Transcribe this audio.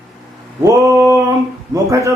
ఓం ముఖ.